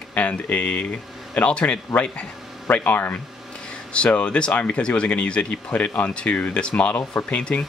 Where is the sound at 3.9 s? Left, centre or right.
Left.